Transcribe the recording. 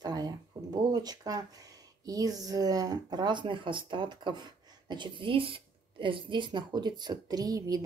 Футболочка из разных остатков. Значит, здесь находится три вида.